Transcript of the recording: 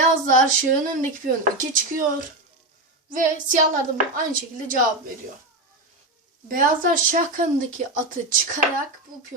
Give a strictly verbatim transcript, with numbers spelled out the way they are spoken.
Beyazlar şahın önündeki piyonu iki çıkıyor ve siyahlar da buna aynı şekilde cevap veriyor. Beyazlar şah kanındaki atı çıkarak bu piyonu